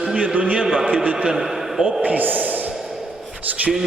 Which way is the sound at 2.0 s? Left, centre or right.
Right.